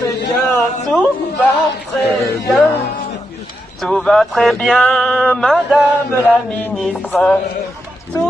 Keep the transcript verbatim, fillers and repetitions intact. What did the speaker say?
Bien, tout va très bien. Tout va très bien, Madame la ministre. Tout